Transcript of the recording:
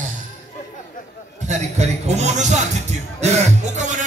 Ariko Umuntu uzatitira ukabona.